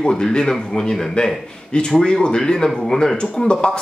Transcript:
늘리는 부분이 있는데 이 조이고 늘리는 부분을 조금 더